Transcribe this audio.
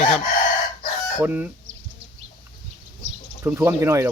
ครับ คน ท้วมๆจะหน่อย